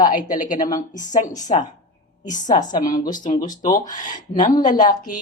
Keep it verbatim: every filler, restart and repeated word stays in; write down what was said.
Ay talaga namang isang-isa, isa sa mga gustong-gusto ng lalaki.